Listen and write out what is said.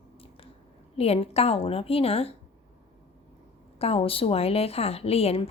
เหรียญเก่านะพี่นะ เก่าสวยเลยค่ะ เหรียญ